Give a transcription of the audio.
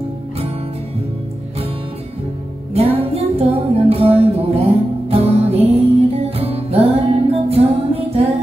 몇 년 동안 골몰했던 일은 물거품이.